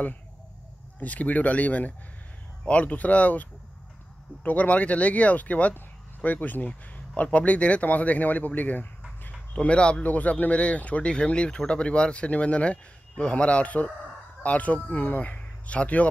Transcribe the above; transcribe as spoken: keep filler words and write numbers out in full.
जिसकी वीडियो डाली है मैंने। और दूसरा उस टोकर मार के चले गया, उसके बाद कोई कुछ नहीं। और पब्लिक देख रहे, तमाशा देखने वाली पब्लिक है। तो मेरा आप लोगों से, अपने मेरे छोटी फैमिली, छोटा परिवार से निवेदन है, जो हमारा आठ सौ आठ सौ साथियों का।